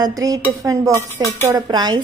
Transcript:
3 tiffin box செட்டோட price.